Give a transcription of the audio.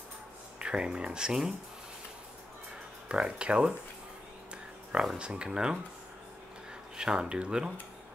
Trey Mancini, Brad Keller, Robinson Cano, Sean Doolittle,